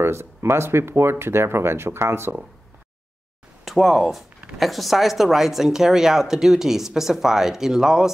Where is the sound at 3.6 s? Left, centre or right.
Centre.